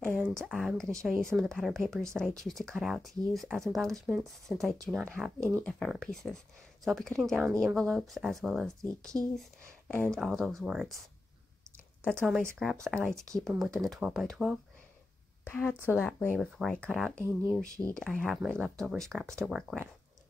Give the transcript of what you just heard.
And I'm going to show you some of the pattern papers that I choose to cut out to use as embellishments since I do not have any ephemera pieces. So I'll be cutting down the envelopes as well as the keys and all those words. That's all my scraps. I like to keep them within the 12 by 12 pad so that way before I cut out a new sheet, I have my leftover scraps to work with.